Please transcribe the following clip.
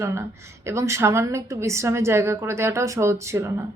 না এবং সামান্য একটু বিশ্রামের জায়গা করে দেওয়াটাও সহজ ছিল না।